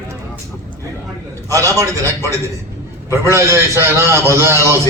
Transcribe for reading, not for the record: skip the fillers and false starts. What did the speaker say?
ನಾ ಮಾಡಿದ್ದೀನಿ, ಯಾಕೆ ಮಾಡಿದ್ದೀನಿ. ಪ್ರಮೀಳಾ ಜಯಶಾನ ಮದುವೆ ಆಗೋ.